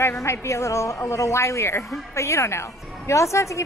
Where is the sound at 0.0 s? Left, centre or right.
Left.